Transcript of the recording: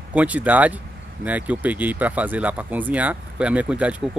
Quantidade, né, que eu peguei para fazer lá para cozinhar, foi a mesma quantidade que eu